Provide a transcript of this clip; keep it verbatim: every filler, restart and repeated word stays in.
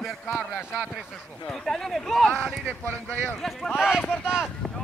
Carle, așa trebuie să joc. Aline, pe lângă el. Ești portar! Ești portar!